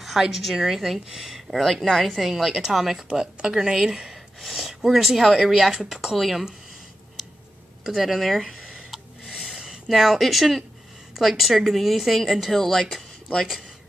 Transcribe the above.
Hydrogen or anything, or like not anything like atomic, but a grenade. We're gonna see how it reacts with Picoleum. Put that in there. Now it shouldn't like start doing anything until like.